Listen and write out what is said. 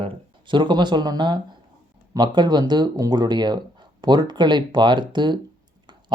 சுருக்கமாக சொல்லணுன்னா, மக்கள் வந்து உங்களுடைய பொருட்களை பார்த்து.